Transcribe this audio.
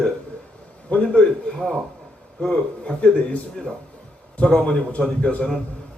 본인들이 다 받게 돼 있습니다. 석가모니 부처님께서는.